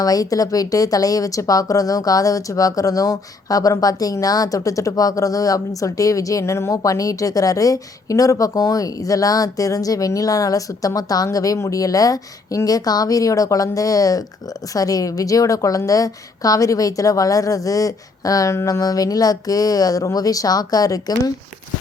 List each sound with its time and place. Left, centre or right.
0.0 s speech: left
6.8 s speech: left